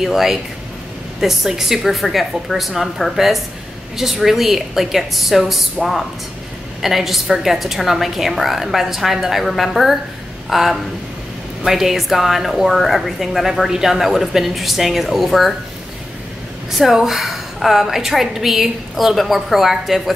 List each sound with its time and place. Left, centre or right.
0.0 s a woman's voice: centre
16.7 s a woman's voice: centre